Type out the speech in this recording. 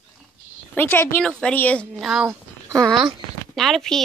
Wait, do you know Freddy is? No. Huh? Not a P.